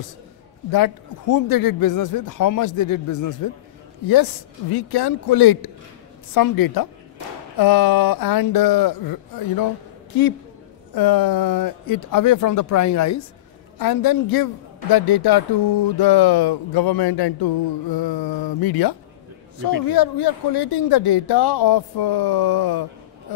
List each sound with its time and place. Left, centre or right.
0.7 s speech: left
4.1 s speech: left
13.7 s speech: left